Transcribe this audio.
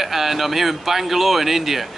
And I'm here in Bangalore in India.